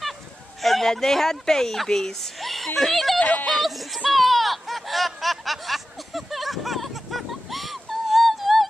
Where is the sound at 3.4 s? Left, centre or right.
Centre.